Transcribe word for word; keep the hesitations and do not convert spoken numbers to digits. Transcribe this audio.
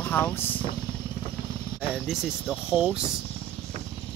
House, and this is the hose.